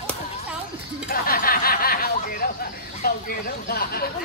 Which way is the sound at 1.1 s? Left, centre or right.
Left.